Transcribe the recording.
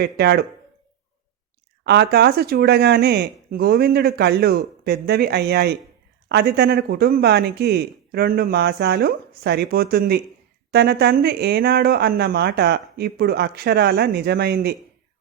పెట్టాడు. ఆ కాసు చూడగానే గోవిందుడు కళ్ళు పెద్దవి అయ్యాయి. అది తన కుటుంబానికి 2 మాసాలు సరిపోతుంది. తన తండ్రి ఏనాడో అన్న మాట ఇప్పుడు అక్షరాల నిజమైంది.